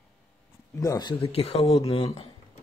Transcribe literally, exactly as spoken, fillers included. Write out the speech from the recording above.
Да, все-таки холодный он.